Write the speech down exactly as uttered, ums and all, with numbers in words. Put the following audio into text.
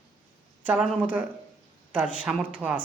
চালানোর মতো তার সামর্থ্য আছে।